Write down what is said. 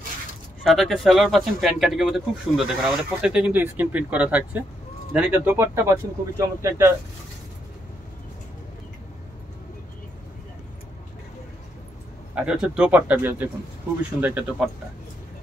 সাথে একটা সালোয়ার পাচ্ছেন প্যান্ট কাটিং এর মধ্যে, খুব সুন্দর। দেখুন আমাদের প্রত্যেকটা কিন্তু স্ক্রিন প্রিন্ট করা থাকছে। দেন একটা দোপাট্টা পাচ্ছেন খুবই চমৎকার একটা। আর এটা হচ্ছে দোপাট্টা বিয়াস, দেখুন খুবই সুন্দর একটা দোপাট্টা।